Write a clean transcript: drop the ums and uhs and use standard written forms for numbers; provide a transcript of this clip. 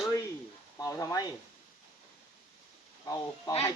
ฮ้ย เป่าทำไม เป่า เป่าให้